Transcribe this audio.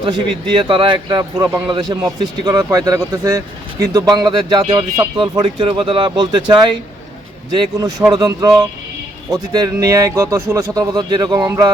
শিবির দিয়ে তারা একটা পুরো বাংলাদেশে মব সৃষ্টি করার পায়তারা করতেছে। কিন্তু বাংলাদেশ জাতীয়তাবাদী ছাত্রদল ফটিকছড়ি উপজেলা বলতে চাই, যে কোনো ষড়যন্ত্র অতীতের নিয়ে গত 16-17 বছর যেরকম আমরা